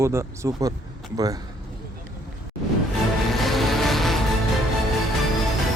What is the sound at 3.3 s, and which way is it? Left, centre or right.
Music, centre.